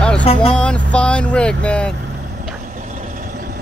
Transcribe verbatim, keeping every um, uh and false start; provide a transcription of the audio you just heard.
That is one fine rig, man.